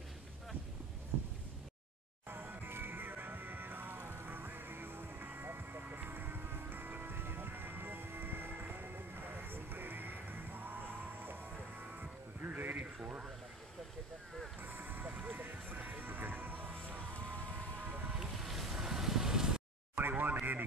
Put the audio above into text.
Was yours 84? Okay. 21, Andy.